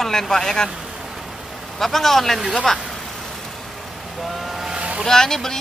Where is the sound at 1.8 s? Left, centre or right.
Centre.